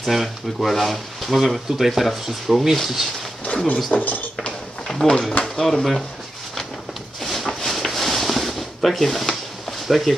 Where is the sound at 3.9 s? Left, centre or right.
Left.